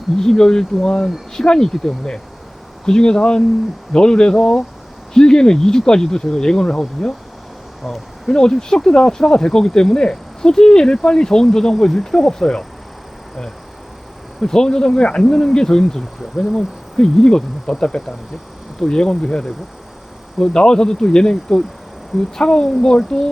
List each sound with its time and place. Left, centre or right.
0.2 s speech: centre
7.8 s speech: centre
8.3 s speech: centre
14.4 s speech: centre